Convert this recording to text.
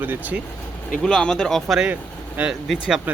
দিচ্ছি। এগুলো আমাদের অফারে দিচ্ছি আপনাদের।